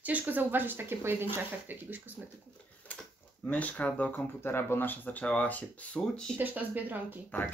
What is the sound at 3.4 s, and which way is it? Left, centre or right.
Speech, left.